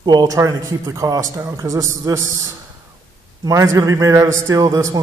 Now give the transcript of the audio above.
While trying to keep the cost down, because this mine's going to be made out of steel. This